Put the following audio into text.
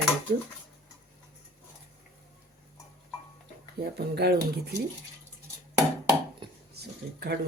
हे आपण गाळून घेतली, सगळे काढून.